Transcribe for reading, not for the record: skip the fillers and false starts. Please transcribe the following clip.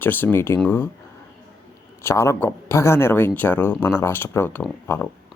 Teachers meeting చాలా గొప్పగా నిర్వహించారు మన రాష్ట్ర ప్రభుత్వం వారు.